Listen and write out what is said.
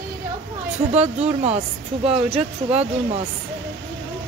Tuba Durmaz. Tuba Hoca, Tuba Durmaz.